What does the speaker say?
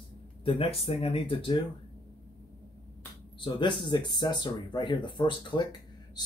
The next thing I need to do, so this is accessory right here, the first click.